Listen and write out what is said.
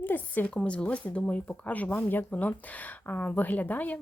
Десь в якомусь влозі, думаю, покажу вам, як воно виглядає.